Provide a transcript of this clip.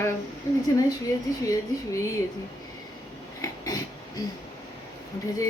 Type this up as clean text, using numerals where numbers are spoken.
বিছানায় শুয়েছি শুয়েছি শুয়েই আছি। উঠেছে।